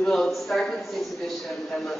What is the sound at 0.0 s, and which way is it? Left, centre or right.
Speech, centre.